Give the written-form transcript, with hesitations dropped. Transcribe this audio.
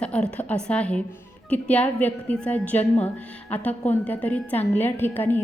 अर्थ असा आहे की त्या व्यक्तीचा जन्म आता कोणत्या तरी चांगल्या ठिकाणी.